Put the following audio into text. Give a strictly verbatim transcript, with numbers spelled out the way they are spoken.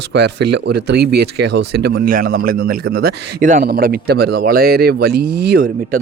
Square ഫീറ്റിൽ ഒരു three B H K ഹൗസിന്റെ മുന്നിലാണ് നമ്മളിന്ന് നിൽക്കുന്നത്. ഇതാണ് നമ്മുടെ മുറ്റം വരുന്നത്. വളരെ വലിയൊരു മുറ്റം.